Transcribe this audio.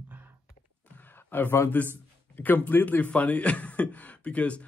I found this completely funny because